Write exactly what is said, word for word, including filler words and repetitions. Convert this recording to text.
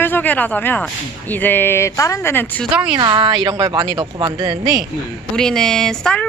소개를 하자면 이제 다른 데는 주정이나 이런 걸 많이 넣고 만드는데 네. 우리는 쌀로.